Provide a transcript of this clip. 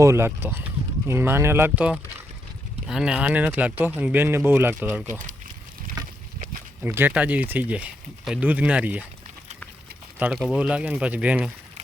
બહુ લાગતો, એની માને લાગતો, આને નથી લાગતો અને બેનને બહુ લાગતો તડકો. અને ઘેટા જેવી થઈ જાય, પછી દૂધ ના રહીએ. તડકો બહુ લાગે ને પછી બેને.